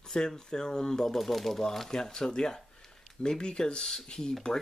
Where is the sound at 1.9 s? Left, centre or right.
Centre.